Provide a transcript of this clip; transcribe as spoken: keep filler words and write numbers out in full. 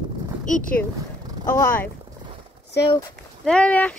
eat you alive. So that